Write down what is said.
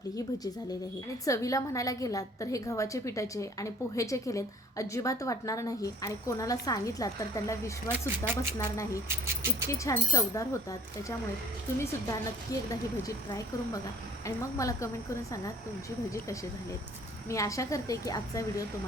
ही भजी झालेली आहे. आणि चवीला म्हणायला गेलात तर हे गव्हाचे पिठाचे आणि पोहेचे केलेत अजिबात वाटणार नाही आणि कोणाला सांगितलात तर त्यांना विश्वाससुद्धा बसणार नाही, इतके छान चवदार होतात. त्याच्यामुळे तुम्ही सुद्धा नक्की एकदा ही भजी ट्राय करून बघा आणि मग मला कमेंट करून सांगा तुमची भजी कशी झालीत. मी आशा करते की आजचा व्हिडिओ तुम्हाला